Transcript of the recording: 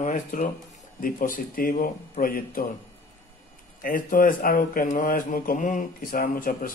Nuestro dispositivo proyector. Esto es algo que no es muy común, quizás muchas personas.